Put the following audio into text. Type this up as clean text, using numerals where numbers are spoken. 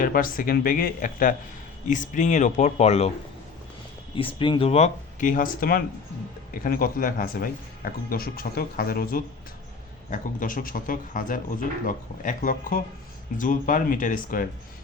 Per second বেগে একটা স্প্রিংয়ের ওপর পড়লো। স্প্রিং ধ্রুবক কী হচ্ছে তোমার? এখানে কত লেখা আছে ভাই? একক, দশক, শতক, হাজার, অযুত, একক, দশক, শতক, হাজার, অযুত, লক্ষ, 1 লক্ষ joule per metre square.